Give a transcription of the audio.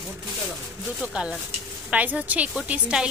দুটো colour. Price হচ্ছে এই কোটি স্টাইল।